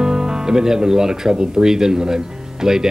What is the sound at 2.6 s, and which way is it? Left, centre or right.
Speech, centre.